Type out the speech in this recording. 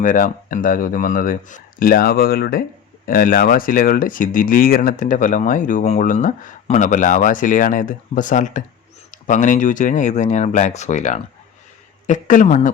വരാം. എന്താ ചോദ്യം വന്നത്? ലാവാശിലകളുടെ ശിഥിലീകരണത്തിന്റെ ഫലമായി രൂപം കൊള്ളുന്ന മണ്ണ്. അപ്പോൾ ലാവാശിലയാണ് ഏത്? ബസാൾട്ട്. അപ്പോൾ അങ്ങനെയും ചോദിച്ചു കഴിഞ്ഞാൽ ഇത് തന്നെയാണ്? ബ്ലാക്ക് സോയിലാണ്. എക്കൽ മണ്ണ്.